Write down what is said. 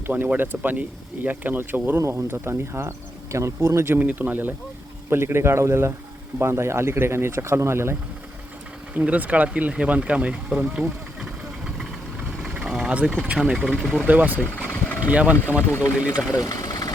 आणि वड्याचं पाणी या कॅनलच्या वरून वाहून जातं आणि हा कॅनल पूर्ण जमिनीतून आलेला आहे. पलीकडे एक अडवलेला बांध आहे, अलीकडे एक आणि याच्या खालून आलेला आहे. इंग्रज काळातील हे बांधकाम आहे, परंतु आजही खूप छान आहे. परंतु दुर्दैव असं आहे की या बांधकामात उगवलेली झाडं.